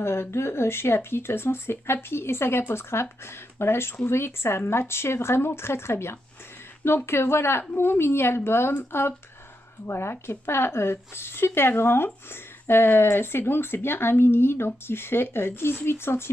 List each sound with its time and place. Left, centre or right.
0.0 s a woman's voice: left